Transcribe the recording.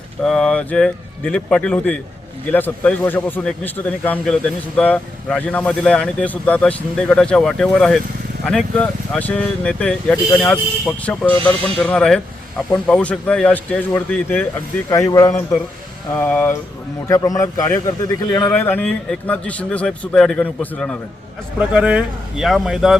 जे दिलीप पाटील होते, गेल्या 27 वर्षापासून एकनिष्ठ त्यांनी काम केलं, त्यांनी सुद्धा राजीनामा दिला आहे आणि ते सुद्धा आता शिंदे गटाच्या वाटेवर आहेत. अनेक असे नेते या ठिकाणी आज पक्ष पदार्पण करणार आहेत. आपण पाहू शकता, या स्टेजवरती इथे अगदी काही वेळानंतर मोठ्या प्रमाणात कार्यकर्ते देखील येणार आहेत आणि एकनाथजी शिंदे साहेब सुद्धा या ठिकाणी उपस्थित राहणार आहेत. त्याच प्रकारे या मैदान.